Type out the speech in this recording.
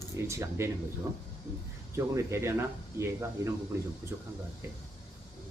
일치가 안 되는 거죠. 조금의 배려나 이해가 이런 부분이 좀 부족한 것 같아요.